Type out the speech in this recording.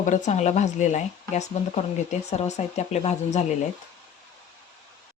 खोबरं चांगलं भाजलेलं आहे. गॅस बंद करून घेते. सर्व साहित्य आपले भाजून झालेले आहेत.